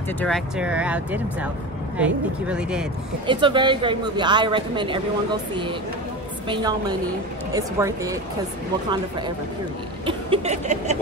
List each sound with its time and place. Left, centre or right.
0.2 s speech: centre
3.3 s a man's voice: centre
10.0 s a man's voice: centre